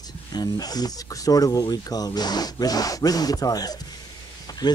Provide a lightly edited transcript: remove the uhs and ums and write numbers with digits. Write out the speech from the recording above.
And he's sort of what we'd call a rhythm guitarist.